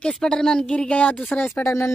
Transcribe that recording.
Spiderman गिर गया, दूसरा स्पाइडरमैन।